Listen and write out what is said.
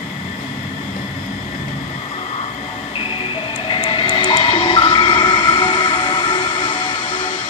(no speech)